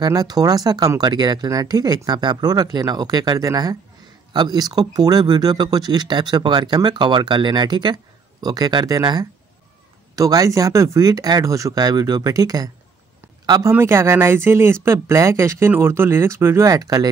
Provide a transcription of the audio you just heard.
करना, थोड़ा सा कम करके रख लेना है, ठीक है। इतना पे आप लोग रख लेना, ओके कर देना है। अब इसको पूरे वीडियो पे कुछ इस टाइप से पकड़ के हमें कवर कर लेना है, ठीक है, ओके कर देना है। तो गाइज यहाँ पे बीट ऐड हो चुका है वीडियो पे, ठीक है। अब हमें क्या करना है, इसीलिए इस पे black screen Urdu lyrics video add कर लेना।